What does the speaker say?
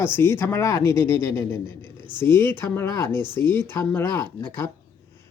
ศรีธรรมราชนี่นี่นี่นี่นี่นี่ศรีธรรมราชนี่ศรีธรรมราชนะครับ